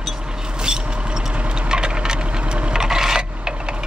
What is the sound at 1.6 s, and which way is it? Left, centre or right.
Wood, right.